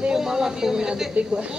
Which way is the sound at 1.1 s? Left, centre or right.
Right.